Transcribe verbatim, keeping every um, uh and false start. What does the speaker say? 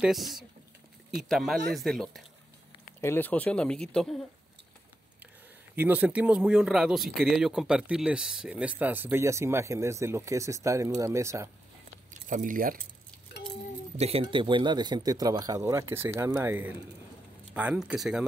Y tamales de elote. Él es José, un amiguito. Y nos sentimos muy honrados y quería yo compartirles en estas bellas imágenes de lo que es estar en una mesa familiar de gente buena, de gente trabajadora que se gana el pan, que se gana.